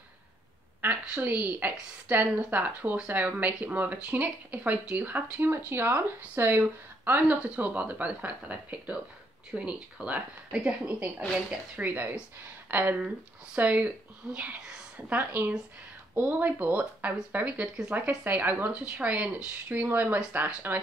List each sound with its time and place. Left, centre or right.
1.2 s speech: centre
7.1 s speech: centre